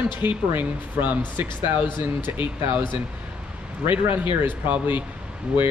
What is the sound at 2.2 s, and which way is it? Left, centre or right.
Speech, right.